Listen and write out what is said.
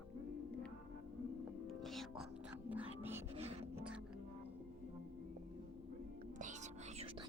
Koltuğum var benim yanımda. Neyse ben şuradan.